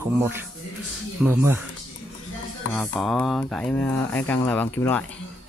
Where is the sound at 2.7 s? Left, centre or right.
Centre.